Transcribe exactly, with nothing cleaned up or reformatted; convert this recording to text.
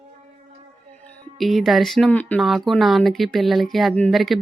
ఈ దర్శనం నాకు, నాన్నకి, పిల్లలకి అందరికీ.